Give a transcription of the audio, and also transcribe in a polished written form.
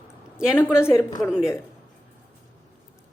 எனக்கு கூட செருப்பு போட முடியாது.